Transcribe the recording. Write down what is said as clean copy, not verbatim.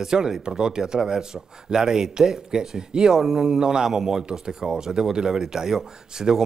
Dei prodotti attraverso la rete, che io non amo molto queste cose, devo dire la verità. Io se devo